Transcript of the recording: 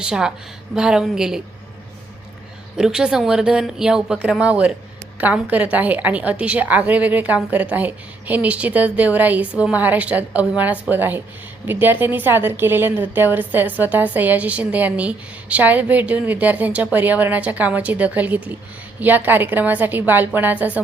अक्षरशः भारावून गेले. वृक्षसंवर्धन या उपक्रमावर काम करत आहे आणि अतिशय आगळेवेगळे काम करत आहे. हे निश्चितच देवराईस व महाराष्ट्रात अभिमानास्पद आहे. विद्यार्थ्यांनी सादर केलेल्या नृत्यावर स्वतः सयाजी शिंदे यांनी शाळेत भेट देऊन विद्यार्थ्यांच्या पर्यावरणाच्या कामाची दखल घेतली. या कार्यक्रमासाठी बालपणाचा.